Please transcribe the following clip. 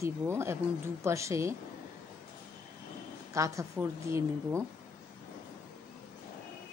দিব এবং দুপাশে কাঁথা ফোড় দিয়ে নেব।